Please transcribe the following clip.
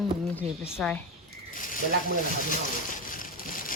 มีถือไปใส่ ได้หลักหมื่นแล้วครับพี่น้อง